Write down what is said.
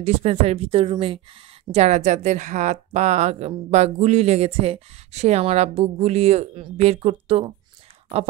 ডিসপেন্সারির ভিতর রুমে যারা যাদের হাত পা বা গুলি লেগেছে, সে আমার আব্বু গুলি বের করতো।